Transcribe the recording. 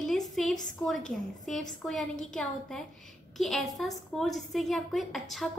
लिए safe score क्या है? सेफ स्कोर यानी कि क्या होता है कि ऐसा स्कोर जिससे कि आपको एक अच्छा